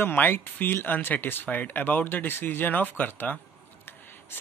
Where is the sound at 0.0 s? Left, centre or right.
Left.